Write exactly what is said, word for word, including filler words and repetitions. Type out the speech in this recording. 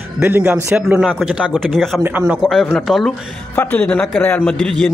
Bellingham seetlu naa ko ci tàggatu gi nga xam ne am na ko, oyof na toll. Fàttali na nag Real Madrid yéen.